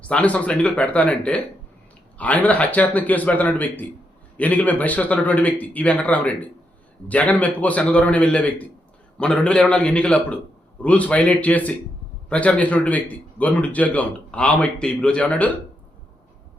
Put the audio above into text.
స్థానిక సంస్థల ఎన్నికలు పెడతానంటే ఆయన మీద హత్యాయత్నం కేసు పెడతానటువంటి వ్యక్తి, ఎన్నికల మీద బహిష్కరిస్తున్నటువంటి వ్యక్తి ఈ వెంకటరామరెడ్డి. జగన్ మెప్పు కోసం ఎంత దూరమైనా వెళ్ళే వ్యక్తి. మొన్న 2024 ఎన్నికలప్పుడు రూల్స్ వైలేట్ చేసి ప్రచారం చేసినటువంటి వ్యక్తి, గవర్నమెంట్ ఉద్యోగిగా ఉంటూ ఆ వ్యక్తి ఈరోజు ఏమన్నాడు?